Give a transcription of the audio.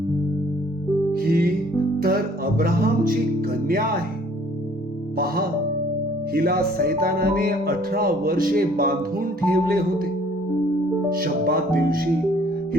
ही तर अब्राहमची कन्या आहे. पहा, हिला सैतानाने 18 वर्षे बांधून ठेवले होते. शब्बाथ दिवशी.